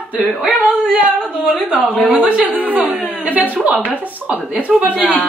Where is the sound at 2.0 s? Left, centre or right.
Right.